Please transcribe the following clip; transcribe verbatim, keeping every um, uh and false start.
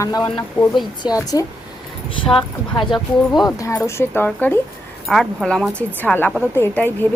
রান্না বান্না করবো, ইচ্ছে আছে শাক ভাজা করব, ঢ্যাঁড়সের তরকারি আর ভোলা মাছের ঝাল, আপাতত এটাই ভেবে।